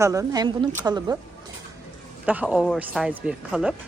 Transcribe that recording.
Kalın. Hem bunun kalıbı daha oversize bir kalıp.